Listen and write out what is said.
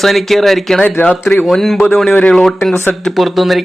അവസാനിക്കാറായിരിക്കാണ്. രാത്രി 9 മണി വരെയുള്ള voting result പുറത്തു വന്നിരിക്കുകയാണ്.